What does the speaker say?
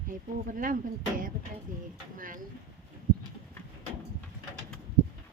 ให้ปู่เพิ่นล่ำเพิ่นแปลเพิ่นจั่งสิหมาน